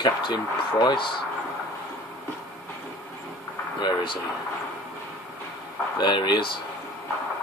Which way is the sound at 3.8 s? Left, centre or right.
Left.